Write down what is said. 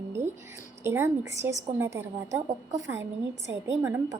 ఇలా మిక్స్ చేసుకున్న తర్వాత ఒక్క 5 మినిట్స్ అయితే మనం.